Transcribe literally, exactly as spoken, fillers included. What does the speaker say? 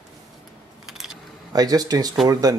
I just installed the